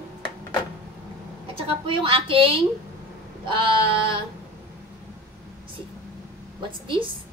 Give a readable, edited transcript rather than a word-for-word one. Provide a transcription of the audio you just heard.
At saka po yung aking, what's this?